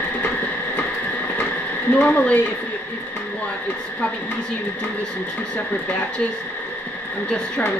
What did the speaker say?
Normally, if you want, it's probably easier to do this in two separate batches. I'm just trying to